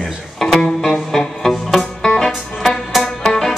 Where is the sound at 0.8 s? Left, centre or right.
Centre.